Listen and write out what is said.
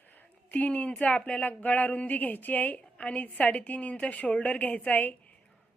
3 inch आपल्याला गळा रुंदी घ्यायची आहे आणि 3.5 इंच शोल्डर घ्यायचा आहे.